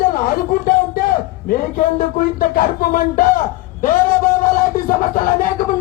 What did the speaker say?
ఆదుకుంటా ఉంటే మీకెందుకు ఇంత కడుపుమంట? డేరా బాబా లాంటి సమస్యలు అనేక.